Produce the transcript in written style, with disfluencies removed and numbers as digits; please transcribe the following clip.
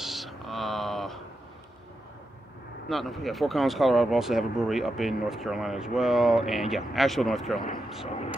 Not yeah, Fort Collins, Colorado. We also have a brewery up in North Carolina as well, and yeah, Asheville, North Carolina. So.